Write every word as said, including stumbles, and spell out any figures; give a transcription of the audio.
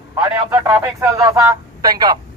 आणि आमचो traffic cell जो आसा तांकां.